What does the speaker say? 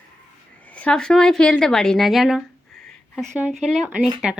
সব সময় ফেলতে পারি না জানো, সব সময় ফেললে অনেক টাকা।